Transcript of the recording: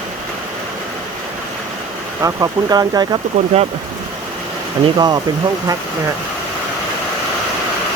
ขอบคุณกำลังใจครับทุกคนครับ อันนี้ก็เป็นห้องพักนะฮะ